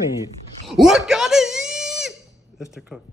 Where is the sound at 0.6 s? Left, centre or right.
Centre.